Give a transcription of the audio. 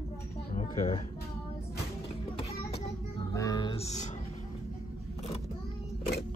Okay. And there's.